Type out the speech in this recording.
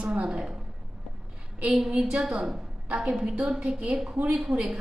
যন্ত্রণাদায়ক। এই নির্যাতন তাকে ভিতর থেকে খুঁড়ে খুঁড়ে।